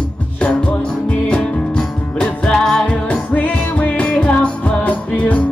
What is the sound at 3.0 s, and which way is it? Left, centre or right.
Music, left.